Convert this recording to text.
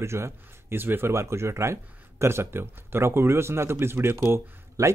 जो है इस वेफर बार को जो है ट्राई कर सकते हो। तो अगर आपको वीडियो पसंद आए तो प्लीज़ वीडियो को लाइक।